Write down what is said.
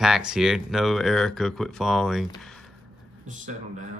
Packs here. No, Erica, quit falling. Just settle down.